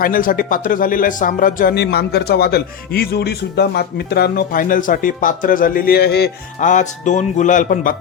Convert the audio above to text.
फायनलसाठी पात्र झालेला आहे. साम्राज्य आणि मानकरचा वादल ही जोडी सुद्धा मित्रांनो फायनलसाठी पात्र झालेली आहे. आज दोन गुलाल पण.